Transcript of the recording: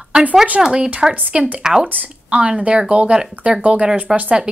Unfortunately, Tarte skimped out on their Goalgetterz brush set.